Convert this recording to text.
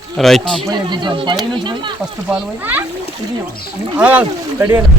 Right. పోయి కూర్చో. పై నుంచి పోయి ఫస్ట్ పాలు పోయి. రెడీ.